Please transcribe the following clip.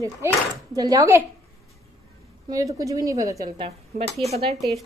जल जाओगे, मुझे तो कुछ भी नहीं पता चलता, बस ये पता है टेस्ट।